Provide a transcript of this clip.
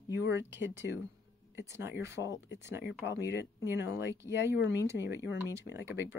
You were a kid too. It's not your fault. It's not your problem. You didn't, you know, like, yeah, you were mean to me, but you were mean to me like a big brother.